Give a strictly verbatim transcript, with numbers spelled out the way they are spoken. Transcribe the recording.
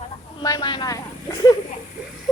ไม่ไม่ไม่ค่ะ